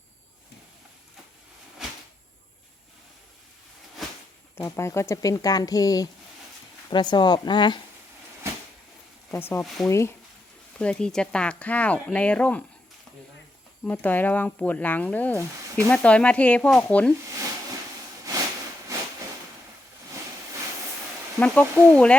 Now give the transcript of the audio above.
ต่อไปก็จะเป็นการเท กระสอบนะคะ กระสอบปุ๋ย เพื่อที่จะตากข้าวในร่ม มาต่อยระวังปวดหลังเด้อพี่มาต่อยมาเทพ่อขน มันก็กู้แล้ว